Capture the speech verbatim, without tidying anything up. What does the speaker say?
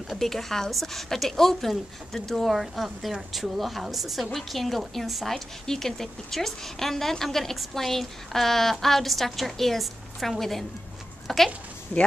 A bigger house, but they open the door of their Trullo house so we can go inside. You can take pictures, and then I'm gonna explain uh, how the structure is from within. Okay? Yeah.